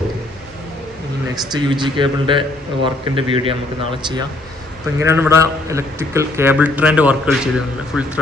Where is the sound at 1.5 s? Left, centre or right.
Centre.